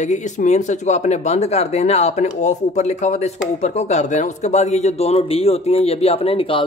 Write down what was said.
इस main switch को आपने बंद कर देना, आपने ऑफ ऊपर लिखा हुआ था इसको ऊपर को कर देना। उसके बाद ये जो दोनों डी होती हैं ये भी आपने निकाल।